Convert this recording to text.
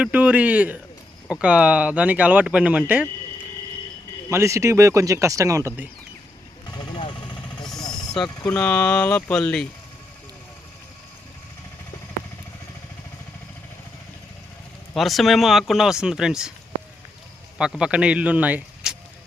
పల్లెటూరి ఒక దానికి అలవాటు పడినామంటే మళ్ళీ సిటీకి పోయి కొంచెం కష్టంగా ఉంటుంది. సకునాలపల్లి. వర్షమేమో ఆగకుండా వస్తుంది ఫ్రెండ్స్. పక్క పక్కనే ఇల్లు ఉన్నాయి.